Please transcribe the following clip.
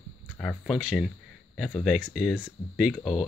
Our function f of x is big O